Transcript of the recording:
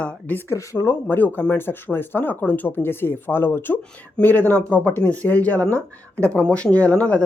డిస్క్రిప్షన్లో మరియు కమెంట్ సెక్షన్లో ఇస్తాను. అక్కడ నుంచి ఓపెన్ చేసి ఫాలో అవ్వచ్చు. మీరు ఏదైనా ప్రాపర్టీని సేల్ చేయాలన్నా, అంటే ప్రమోషన్ చేయాలన్నా, లేదా